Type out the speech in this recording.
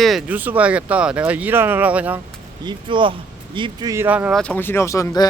뉴스 봐야겠다. 내가 일하느라 그냥 입주 일하느라 정신이 없었는데.